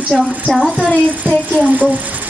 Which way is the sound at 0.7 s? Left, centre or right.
Left.